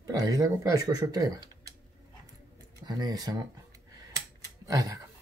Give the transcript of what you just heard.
Правиш да го правиш кој што треба. А не е само... Е, така.